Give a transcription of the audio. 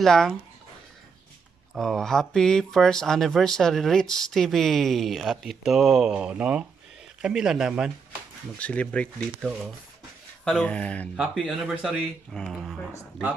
Lang. Oh, happy first anniversary, Rich TV. At ito, no? Kami lang naman mag-celebrate dito, oh. Hello. Yan. Happy anniversary. Ah,